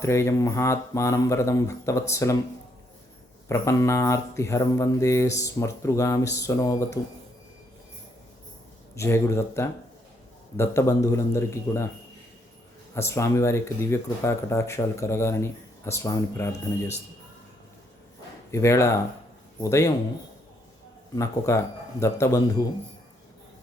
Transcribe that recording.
త్రేయం మహాత్మానం వరదం భక్తవత్సలం ప్రపన్నార్తిహరం వందే స్మర్తృగామిస్వనోవతు. జయ గురుదత్త. దత్త బంధువులందరికీ కూడా ఆ స్వామివారి యొక్క దివ్య కృపా కటాక్షాలు కలగాలని ఆ స్వామిని ప్రార్థన చేస్తూ, ఈవేళ ఉదయం నాకు ఒక దత్తబంధువు.